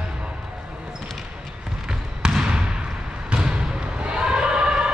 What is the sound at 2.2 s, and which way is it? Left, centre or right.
Trickle, centre.